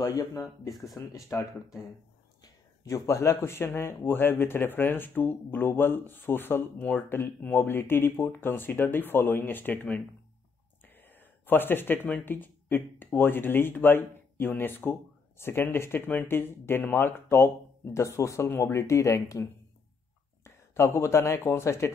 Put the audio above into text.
तो आइए अपना डिस्कशन स्टार्ट करते हैं। जो पहला क्वेश्चन है वो है with reference to global social mobility report consider the following statement. First statement is it was released by UNESCO. Second statement is Denmark top the social mobility ranking. तो आपको बताना है कौन सा स्टेटमेंट।